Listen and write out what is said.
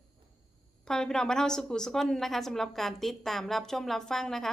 พ่อแม่พี่น้องบ้านเฮาสุขุสุขคนนะคะสำหรับการติดตามรับชมรับฟังนะคะ